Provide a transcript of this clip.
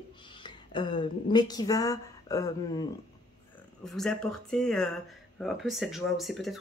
Mais qui va vous apporter un peu cette joie, ou c'est peut-être